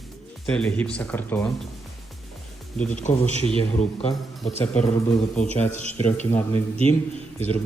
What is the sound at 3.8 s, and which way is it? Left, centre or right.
Speech, centre.